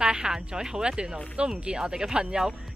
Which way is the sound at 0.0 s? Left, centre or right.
Centre.